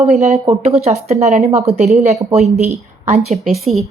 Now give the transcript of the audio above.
వీళ్ళ కొట్టుకు చస్తున్నారని మాకు తెలియలేకపోయింది అని చెప్పేసి.